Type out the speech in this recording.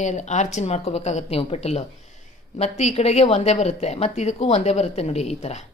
ಆರ್ಚಿನ ಮಾಡ್ಕೋಬೇಕಾಗತ್ತೆ ನೀವು ಪೆಟಲು. ಮತ್ತು ಈ ಕಡೆಗೆ ಒಂದೇ ಬರುತ್ತೆ, ಮತ್ತು ಇದಕ್ಕೂ ಒಂದೇ ಬರುತ್ತೆ ನೋಡಿ ಈ ಥರ.